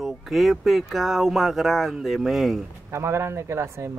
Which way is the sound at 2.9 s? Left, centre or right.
Right.